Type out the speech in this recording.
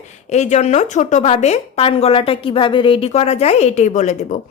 এই জন্য ছোটোভাবে পানগলাটা কিভাবে রেডি করা যায় এটাই বলে দেব।